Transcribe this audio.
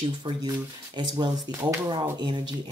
For you, as well as the overall energy.